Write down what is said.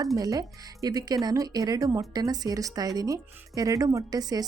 ಆದಮೇಲೆ ಇದಕ್ಕೆ ನಾನು 2 ಮೊಟ್ಟೆನ ಸೇರಿಸ್ತಾ ಇದ್ದೀನಿ. 2 ಮೊಟ್ಟೆ.